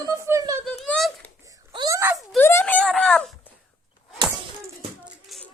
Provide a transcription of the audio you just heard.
Mı fırladın lan? Olamaz, duramıyorum.